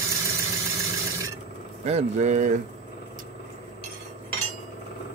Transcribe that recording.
אין, זה.